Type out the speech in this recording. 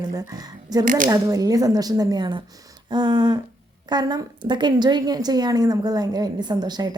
ചെറുതല്ല, അത് വലിയ സന്തോഷം തന്നെയാണ്. കാരണം ഇതൊക്കെ എൻജോയ് ചെയ്യുകയാണെങ്കിൽ നമുക്ക് ഭയങ്കര വലിയ സന്തോഷമായിട്ട്.